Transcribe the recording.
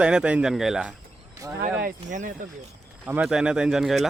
ત્રણે ત્રણ જણ ગયેલા. અમે ત્રણે ત્રણ જણ ગયેલા.